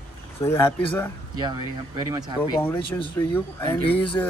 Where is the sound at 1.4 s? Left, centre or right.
Centre.